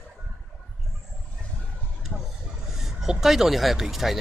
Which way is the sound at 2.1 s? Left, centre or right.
Centre.